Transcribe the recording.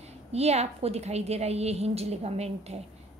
ये आपको दिखाई दे रहा है, ये हिंज लिगामेंट है।